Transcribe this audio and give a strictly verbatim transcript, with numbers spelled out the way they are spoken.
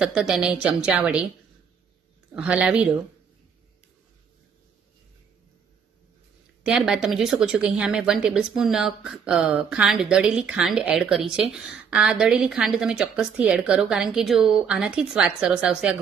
સતત એને ચમચા વડે હલાવી દો. ત્યારબાદ તમે જોઈ શકો છો કે અહીંયા મેં one table spoon ખાંડ, દળેલી ખાંડ એડ કરી છે. આ દળેલી ખાંડ તમે ચોક્કસથી એડ કરો, કારણ કે જો આનાથી જ સ્વાદ સરસ આવશે. આ.